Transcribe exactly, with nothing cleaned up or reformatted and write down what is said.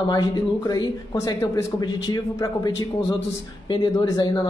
Margem de lucro aí, consegue ter um preço competitivo para competir com os outros vendedores aí na